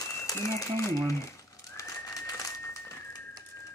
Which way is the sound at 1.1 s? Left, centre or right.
Left.